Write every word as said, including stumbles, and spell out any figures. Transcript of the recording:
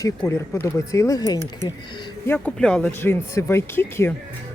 Колір подобається і легенький. Я купляла джинси в Вайкікі.